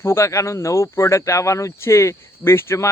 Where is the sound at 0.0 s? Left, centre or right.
Left.